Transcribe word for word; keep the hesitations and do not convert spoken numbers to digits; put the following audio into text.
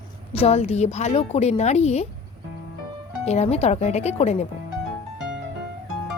জল দিয়ে ভালো করে নাড়িয়ে এর আমি তরকারিটাকে করে নেব।